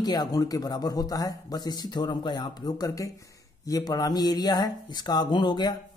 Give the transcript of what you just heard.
के आघूर्ण के बराबर होता है। बस इसी थ्योरम का यहाँ प्रयोग करके ये परिणामी एरिया है, इसका आघूर्ण हो गया।